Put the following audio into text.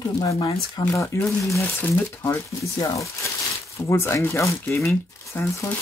Weil meins kann da irgendwie nicht so mithalten. Ist ja auch, obwohl es eigentlich auch Gaming sein soll.